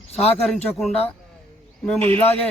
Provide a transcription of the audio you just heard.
సహకరించకుండా మేము ఇలాగే.